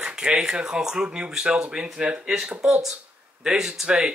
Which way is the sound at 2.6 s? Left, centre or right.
Centre.